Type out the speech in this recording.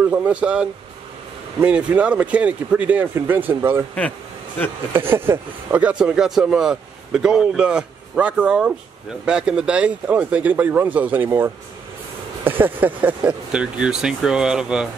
On this side. I mean, if you're not a mechanic, you're pretty damn convincing, brother. I got some the gold rocker arms back in the day. I don't even think anybody runs those anymore. Third gear synchro out of a